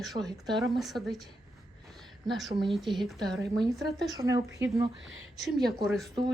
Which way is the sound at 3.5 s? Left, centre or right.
Centre.